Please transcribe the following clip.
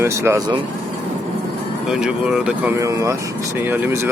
Lazım. Önce bu arada kamyon var. Sinyalimizi